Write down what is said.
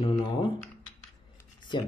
Non ho, sia.